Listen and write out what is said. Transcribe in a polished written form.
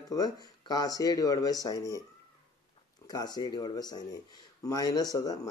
Cos A divide by sine A, cos A divide by sine A minus ಅದ.